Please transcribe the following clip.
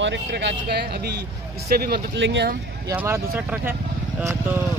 और एक ट्रक आ चुका है, अभी इससे भी मदद लेंगे हम। ये हमारा दूसरा ट्रक है। तो।